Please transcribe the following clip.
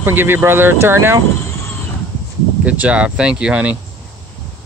And give your brother a turn now. Good job. Thank you, honey.